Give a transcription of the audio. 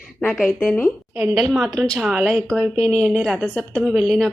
నాకైతేనే. ఎండలు మాత్రం చాలా ఎక్కువైపోయినాయండి. రథసప్తమి వెళ్ళినప్పుడు.